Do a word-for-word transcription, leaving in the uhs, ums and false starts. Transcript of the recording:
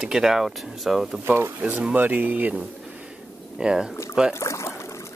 To get out, so the boat is muddy and yeah, but.